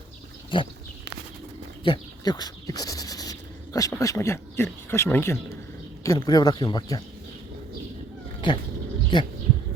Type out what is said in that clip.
Gel. Gel. Gel kuzum. Gel. Kaçma kaçma gel. Gel. Kaçmayın gel. Gel buraya bırakıyorum bak gel. Gel. Gel.